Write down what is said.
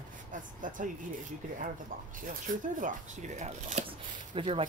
That's how you eat it, is you get it out of the box. You don't chew through the box, you get it out of the box. But if you're like